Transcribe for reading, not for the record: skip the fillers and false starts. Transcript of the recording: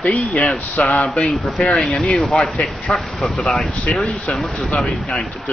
He has been preparing a new high-tech truck for today's series and looks as though he's going to